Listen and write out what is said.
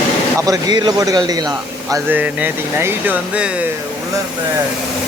அப்புறம் கீரில் போட்டு கழட்டிக்கலாம். அது நேற்றுக்கு நைட்டு வந்து உள்ளே இருந்த.